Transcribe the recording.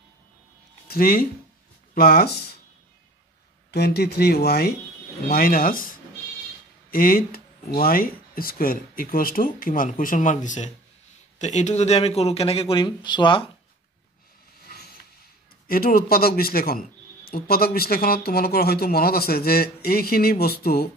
3 plus 23y minus 8y square equals to কিমান, question mark দিছে। তো এইটো যদি আমি কৰোঁ, কেনেকৈ কৰিম চোৱা। এইটোৰ উৎপাদক বিশ্লেষণ। উৎপাদক বিশ্লেষণত তোমালোকৰ হয়তো মনত আছে যে এইখিনি বস্তু।